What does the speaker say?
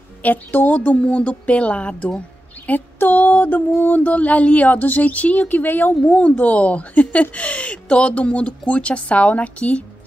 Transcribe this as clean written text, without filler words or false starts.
É todo mundo pelado. É todo mundo ali, ó, do jeitinho que veio ao mundo. Todo mundo curte a sauna aqui.